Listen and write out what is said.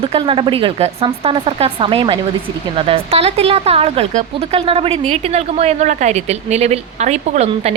പുതുക്കൽ നടപടികൾക്ക് സംസ്ഥാന സർക്കാർ സമയം അനുവദിച്ചിരിക്കുന്നത്. സ്ഥലത്തില്ലാത്ത ആളുകൾക്ക് പുതുക്കൽ നടപടി നീട്ടി നൽകുമോ എന്നുള്ള കാര്യത്തിൽ നിലവിൽ അറിയിപ്പുകളൊന്നും തന്നെ.